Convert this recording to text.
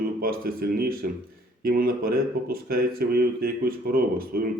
Впасти сильніше, йому наперед попускається виявити якусь хворобу свою.